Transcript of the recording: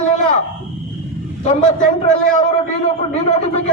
ಇಲ್ಲ. 98ರಲ್ಲಿ ಅವರು ಡಿನೋಟಿಫಿಕೇಶನ್.